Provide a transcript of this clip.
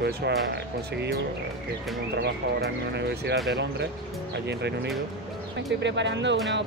Eso ha conseguido que tenga un trabajo ahora en una universidad de Londres, allí en Reino Unido. Me estoy preparando una.